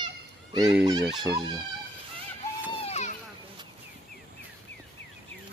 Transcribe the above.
এই যে সূর্য।